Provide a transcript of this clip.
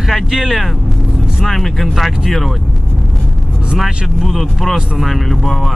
Хотели с нами контактировать, значит, будут просто нами любоваться.